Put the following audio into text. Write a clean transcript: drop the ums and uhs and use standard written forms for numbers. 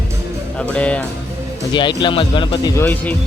આપણે હજી આટલામાં જ ગણપતિ જોઈ છે.